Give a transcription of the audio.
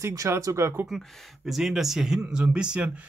Chart sogar gucken. Wir sehen das hier hinten so ein bisschen.